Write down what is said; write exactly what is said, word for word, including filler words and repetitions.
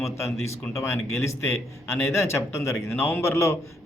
మొత్తాన్ని తీసుకుంటాం ఆయన గెలిస్తే అనేది ఆయన చెప్పడం జరిగింది. నవంబర్లో.